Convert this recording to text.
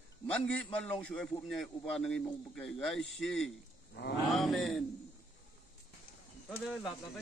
Man gi man long shu ai phum nyai uba nang i mong pakai gai shi. Amen.